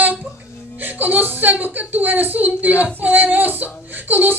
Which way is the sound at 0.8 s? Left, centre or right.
Right.